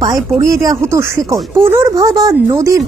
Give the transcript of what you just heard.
পায়ে পরিয়ে দেওয়া হতো শিকল। পুনর্ভবা নদীর।